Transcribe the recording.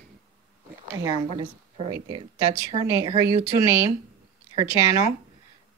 Here, I'm going to put right there. That's her name, her YouTube name, her channel.